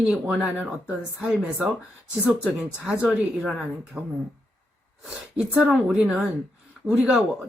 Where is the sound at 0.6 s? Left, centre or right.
Right.